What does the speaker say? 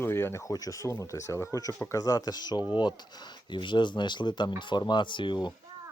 Я не хочу сунутися, але хочу показати, що от і вже знайшли там інформацію.